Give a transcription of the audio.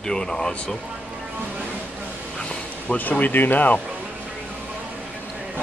Doing awesome. What should we do now?